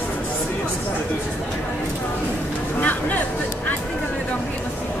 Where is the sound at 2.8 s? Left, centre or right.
Left.